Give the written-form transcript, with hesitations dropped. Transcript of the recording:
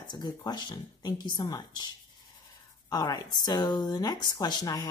That's a good question. Thank you so much. All right, so the next question I